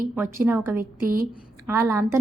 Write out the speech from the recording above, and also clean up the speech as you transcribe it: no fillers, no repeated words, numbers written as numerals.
వచ్చిన ఒక వ్యక్తి ఆ లాంతర్.